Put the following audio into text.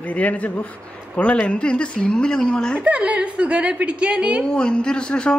ബിരിയാണി കൊള്ളല്ലേ? എന്ത് സ്ലിമ്മിലെ കുഞ്ഞുമോളെ, നല്ലൊരു സുഖനെ പിടിക്കാന്. ഓ, എന്തൊരു രസം.